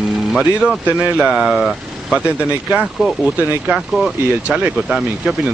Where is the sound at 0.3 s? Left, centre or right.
Centre.